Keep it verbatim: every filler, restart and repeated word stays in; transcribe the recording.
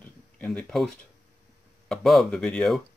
in the post above the video.